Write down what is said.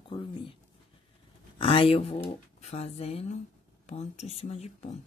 Curvinha. Aí, eu vou fazendo ponto em cima de ponto.